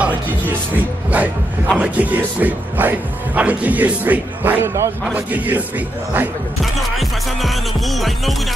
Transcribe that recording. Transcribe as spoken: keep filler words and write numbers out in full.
I'ma give you a sweet, like, I'ma give you a sweet, like, I'ma give you a sweet, like, I'ma give you a sweet, like. I'm not ice spice, I'm not in the mood. Like, no, we not.